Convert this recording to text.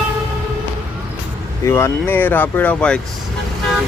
ఇవన్నీ రాపిడో బైక్స్.